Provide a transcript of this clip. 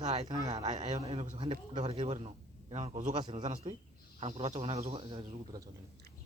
আইতে না আই হান্ডে ব্যাপারে কি পারে না, এটা আমার যোগ আছে না, জানাস তুই? হারাম করে বাচ্চা না, যোগ চলে।